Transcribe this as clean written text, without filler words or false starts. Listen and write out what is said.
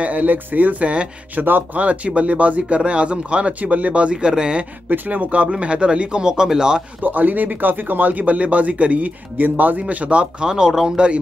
Alex Hales हैं, शादाब खान अच्छी बल्लेबाजी कर रहे हैं, आजम खान अच्छी बल्लेबाजी कर रहे हैं। पिछले मुकाबले में हैदर अली को मौका मिला तो अली ने भी काफी कमाल की बल्लेबाजी करी। गेंदबाजी में शादाब खान ऑलराउंडर,